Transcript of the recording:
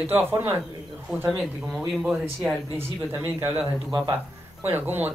De todas formas, justamente, como bien vos decías al principio también que hablabas de tu papá, bueno, cómo